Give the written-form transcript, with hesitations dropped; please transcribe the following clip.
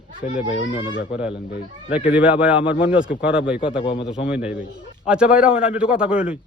ছেলে ভাই অন্য অন্য বিয়া করে আলেন ভাই, রেখে দিবে ভাই। আমার মন মেজাজ খুব খারাপ ভাই, কথা কওয়ার মতো সময় নাই ভাই। আচ্ছা ভাই রাখুন, আমি একটু কথা কই লই।